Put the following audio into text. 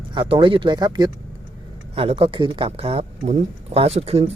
ตรงแล้วหยุดเลยครับหยุด แล้วก็คืนกลับครับ หมุนขวาสุดคืน